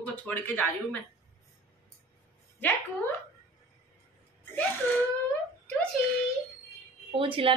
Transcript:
को छोड़ के जा रही हूँ मैं। जैकू जैकू टूची पूछ।